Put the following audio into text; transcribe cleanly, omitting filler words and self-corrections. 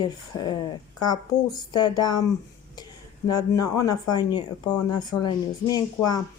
Kapustę dam na dno, ona fajnie po nasoleniu zmiękła.